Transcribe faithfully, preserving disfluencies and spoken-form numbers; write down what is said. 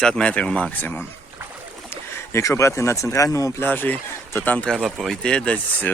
Метрів максимум. Якщо брати на центральному пляжі, то там треба пройти десь.